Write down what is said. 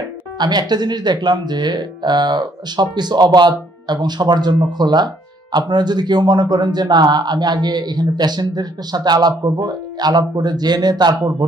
আমি একটা জিনিস দেখলাম যে সবকিছু অবাধ এবং সবার জন্য খোলা। আপনারা যদি কেউ মনে করেন যে না, আমি আগে এখানে পেশেন্টদের সাথে আলাপ করব, আলাপ করে জেনে তারপর।